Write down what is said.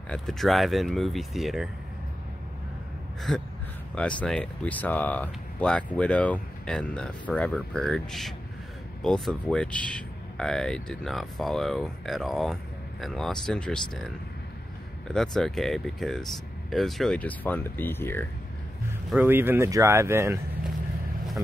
At the drive-in movie theater. Last night we saw Black Widow and the Forever Purge, both of which I did not follow at all and lost interest in. But that's okay because it was really just fun to be here. We're leaving the drive-in. I'm